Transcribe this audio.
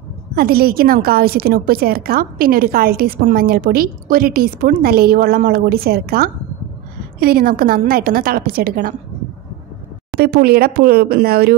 അതിലേക്ക് നമുക്ക് ആവശ്യത്തിന് ഉപ്പ് ചേർക്കാം. പിന്നെ ഒരു 1/4 ടീസ്പൂൺ മഞ്ഞൾപ്പൊടി, 1 ടീസ്പൂൺ നല്ല എരിവുള്ള മുളക് പൊടി ചേർക്കാം. ഇതിനി നമുക്ക് നന്നായിട്ടൊന്ന് തിളപ്പിച്ചെടുക്കണം. അപ്പോൾ ഈ പുളിയുടെ എന്താ ഒരു